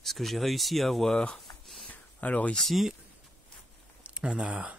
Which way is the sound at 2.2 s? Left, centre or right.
Left.